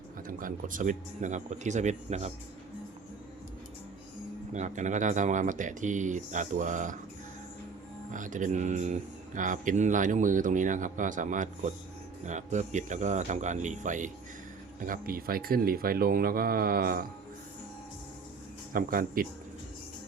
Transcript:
ทำการกดสวิตช์นะครับ กดที่สวิตช์นะครับ นะครับจากนั้นก็จะทำการมาแตะที่ตัว จะเป็นปริ้นลายนิ้วมือตรงนี้นะครับ ก็สามารถกด เพื่อปิดแล้วก็ทำการหรี่ไฟ นะครับหรี่ไฟขึ้นหรี่ไฟลงแล้วก็ ทำการปิด